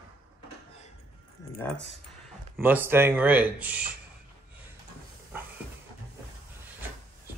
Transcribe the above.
And that's Mustang Ridge.